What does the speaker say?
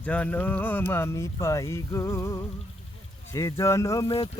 জনম আমি পাই গো, সে জনমে।